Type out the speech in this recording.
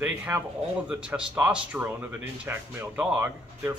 They have all of the testosterone of an intact male dog. They're